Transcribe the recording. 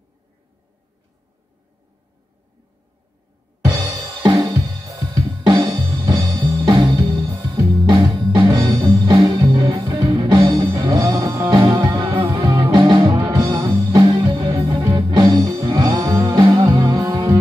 (no speech)